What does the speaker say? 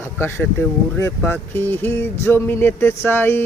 আকাশেতে উড়ে পাখি, জমিনেতে চাই।